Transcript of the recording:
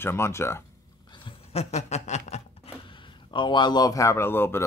Muncha. Oh, I love having a little bit